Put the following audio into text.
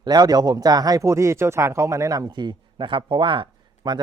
แล้วเดี๋ยวผมจะให้ผู้ที่เชี่ยวชาญเขามาแนะนำอีกทีนะครับ เพราะว่ามันจะ